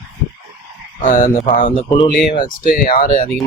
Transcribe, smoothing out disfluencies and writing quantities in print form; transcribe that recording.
அந்த குழுவிலேயே ஃபஸ்ட்டு யார் அதிகமாக.